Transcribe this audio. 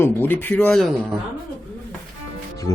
물이 필요하잖아. 이거.